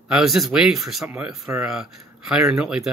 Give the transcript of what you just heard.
I was just waiting for something for a higher note like that.